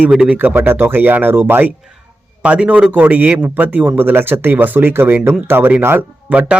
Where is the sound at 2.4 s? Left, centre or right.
Right.